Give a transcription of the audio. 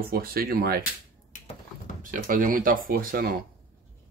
Eu forcei demais. Não precisa fazer muita força não.